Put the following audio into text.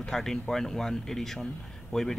13.1 edition web.